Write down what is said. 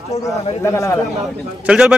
चल चल।